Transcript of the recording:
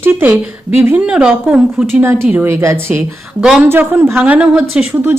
বিভিন্ন রকম খুঁটিনাটি রয়ে গেছে। গম যখন ভাঙানো হচ্ছে, শুধু।